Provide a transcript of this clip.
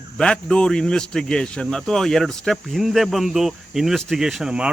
Back door investigation ಅಥವಾ ಎರಡು step ಹಿಂದೆ ಬಂದು ಇನ್ವೆಸ್ಟಿಗೇಷನ್.